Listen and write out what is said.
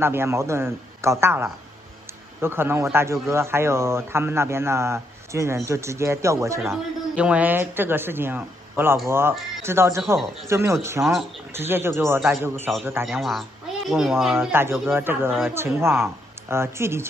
那边矛盾搞大了，有可能我大舅哥还有他们那边的军人就直接调过去了。因为这个事情，我老婆知道之后就没有停，直接就给我大舅哥嫂子打电话，问我大舅哥这个情况，具体。